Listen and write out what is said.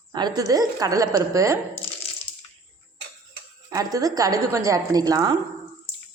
அடுத்தது கடலைப்பருப்பு. அடுத்தது கடுகு கொஞ்சம் ஆட் பண்ணிக்கலாம்.